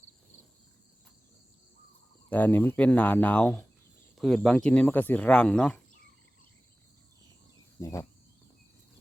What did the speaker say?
แต่อันนี้มันเป็นหน้าหนาว พืชบางชนิดมันก็สิรั้งเนาะ นี่ครับ